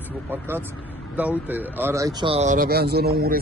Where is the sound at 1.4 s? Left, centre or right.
Centre.